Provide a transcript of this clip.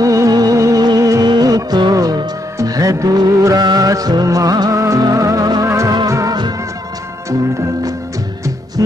तो है दूर आसमां।